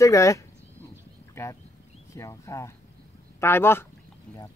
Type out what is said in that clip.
จังได๋ กัดเขียวค่ะ ตายบ่ แบบ